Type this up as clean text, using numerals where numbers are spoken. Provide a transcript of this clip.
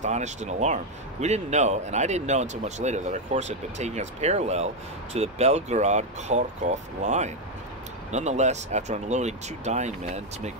Astonished and alarmed. We didn't know, and I didn't know until much later, that our course had been taking us parallel to the Belgorod-Kharkov line. Nonetheless, after unloading two dying men to make